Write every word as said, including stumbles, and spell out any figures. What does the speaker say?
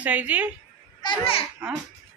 Size. ହଁ।